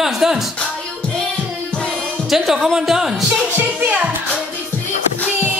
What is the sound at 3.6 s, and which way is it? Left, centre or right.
Music, right.